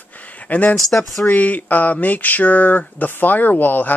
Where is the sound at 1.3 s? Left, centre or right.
Left.